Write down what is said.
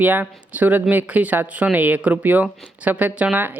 રૂપિયા, સૂરજમુખી 701 રૂપિયો, સફેદ ચણા.